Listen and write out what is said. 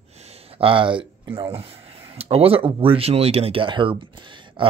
You know, I wasn't originally going to get her.